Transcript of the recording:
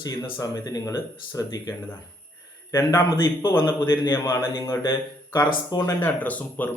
ചെയ്യുന്ന സമയത്ത് നിങ്ങൾ ശ്രദ്ധിക്കേണ്ടതാണ്. രണ്ടാമത്, ഇപ്പോൾ വന്ന പുതിയൊരു നിയമമാണ് നിങ്ങളുടെ കറസ്പോണ്ടന്റ് അഡ്രസ്സും.